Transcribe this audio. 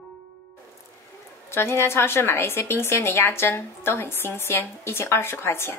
昨天在超市买了一些冰鲜的鸭胗，都很新鲜，一斤20块钱。